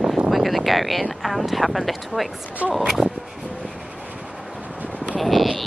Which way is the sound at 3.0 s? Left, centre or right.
Right.